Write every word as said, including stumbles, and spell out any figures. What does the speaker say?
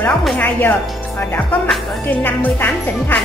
Lót mười hai giờ đã có mặt ở trên năm mươi tám tỉnh thành.